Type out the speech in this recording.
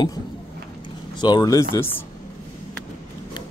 So I'll release this.